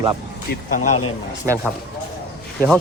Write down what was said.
รับ ติดทางเล่าเล่นมา แม่นครับ ที่เขา